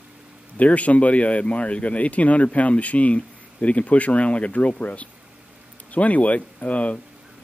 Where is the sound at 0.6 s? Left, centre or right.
Left.